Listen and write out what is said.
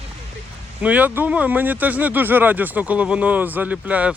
Ну, я думаю, мені теж не дуже радісно, коли воно заліпляє.